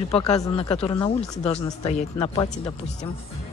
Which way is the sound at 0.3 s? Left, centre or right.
Centre.